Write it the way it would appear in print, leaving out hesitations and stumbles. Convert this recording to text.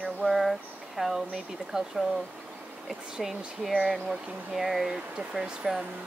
Your work, how maybe the cultural exchange here and working here differs from